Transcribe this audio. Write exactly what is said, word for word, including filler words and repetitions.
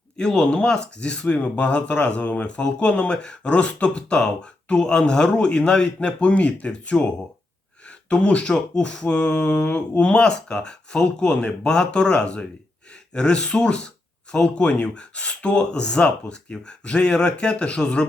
Ілон Маск зі своїми багаторазовими фалконами розтоптав ту Ангару і навіть не помітив цього. Тому що у, у Маска фалкони багаторазові. Ресурс фалконів сто запусків. Вже є ракети, що зробили.